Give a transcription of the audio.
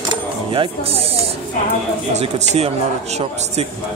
Yikes. As you can see, I'm not a chopstick.